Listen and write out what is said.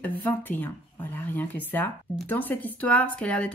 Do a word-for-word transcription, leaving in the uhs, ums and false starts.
vingt et un. Voilà, rien que ça. Dans cette histoire, ce qui a l'air d'être